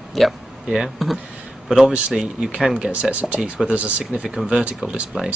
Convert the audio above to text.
Yep. Yeah? But obviously you can get sets of teeth where there's a significant vertical display.